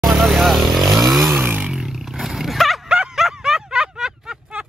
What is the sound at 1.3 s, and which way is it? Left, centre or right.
Roar, right.